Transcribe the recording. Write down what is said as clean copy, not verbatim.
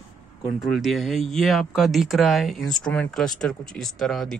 Control दिया है। ये आपका दिख रहा है इंस्ट्रूमेंट क्लस्टर कुछ इस तरह दिख।